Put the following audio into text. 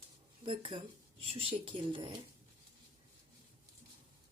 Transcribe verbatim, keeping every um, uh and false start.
Bakın şu şekilde.